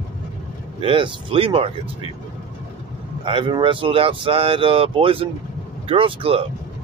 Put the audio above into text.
Yes, flea markets, people. I even wrestled outside Boys and Girls Club.